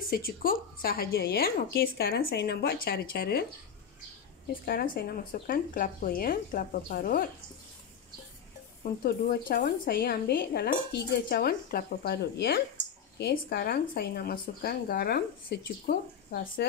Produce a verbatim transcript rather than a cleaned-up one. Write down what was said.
Secukup sahaja ya. Okey, sekarang saya nak buat cara-cara. Okey, sekarang saya nak masukkan kelapa ya, kelapa parut. Untuk dua cawan saya ambil dalam tiga cawan kelapa parut ya. Okey, sekarang saya nak masukkan garam secukup rasa.